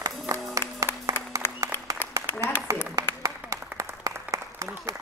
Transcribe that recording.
Grazie.